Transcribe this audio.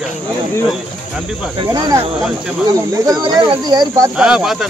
கண்டிப்பா. ஏன்னா நம்ம முதல்வரே வந்து ஏறி பார்த்துட்டாரு.